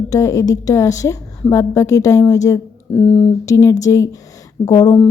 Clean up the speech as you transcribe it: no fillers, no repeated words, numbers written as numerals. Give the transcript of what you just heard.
এদিকটায় আসে, বাদ বাকি টাইম ওই যে টিনের যেই গরম।